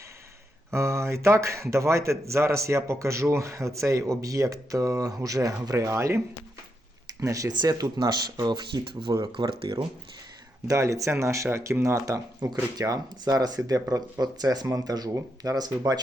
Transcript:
І так, давайте зараз я покажу цей об'єкт уже в реалі. Значить, це тут наш вхід в квартиру. Далі це наша кімната укриття. Зараз іде процес монтажу. Зараз ви бачите.